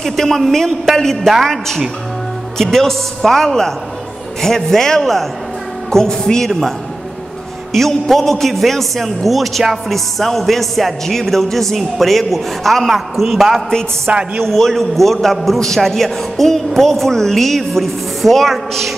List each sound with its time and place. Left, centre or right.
0.0 s a man's voice: centre
7.7 s a man's voice: centre
14.1 s a woman's voice: right
14.4 s a man's voice: centre